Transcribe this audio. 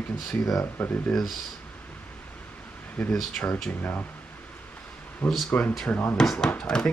You can see that, but it is charging now. We'll just go ahead and turn on this laptop. I think.